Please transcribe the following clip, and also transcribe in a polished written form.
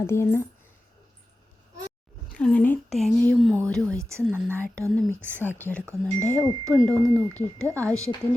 മതിയെന്ന്. അങ്ങനെ തേങ്ങയും മോരും ഒഴിച്ച് നന്നായിട്ടൊന്ന് മിക്സാക്കി എടുക്കുന്നുണ്ട്. ഉപ്പുണ്ടോയെന്ന് നോക്കിയിട്ട് ആവശ്യത്തിന്.